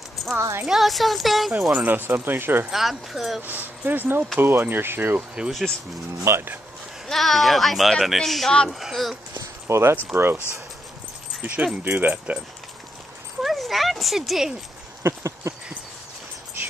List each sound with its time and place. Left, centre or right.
0.4 s speech: right
0.7 s speech: centre
1.8 s speech: right
2.7 s speech: centre
3.4 s speech: right
5.5 s speech: centre
6.2 s speech: right
7.1 s speech: centre
9.7 s speech: right
11.4 s speech: right
13.4 s speech: centre
15.0 s a sound: right